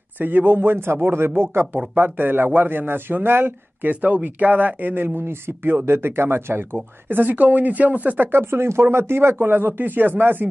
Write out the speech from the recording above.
Se llevó un buen sabor de boca por parte de la Guardia Nacional, que está ubicada en el municipio de Tecamachalco. Es así como iniciamos esta cápsula informativa con las noticias más